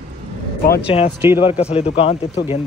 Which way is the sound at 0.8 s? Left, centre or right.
Centre.